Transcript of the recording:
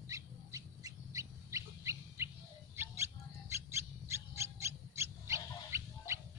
(no speech)